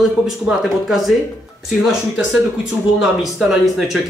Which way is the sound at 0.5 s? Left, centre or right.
Centre.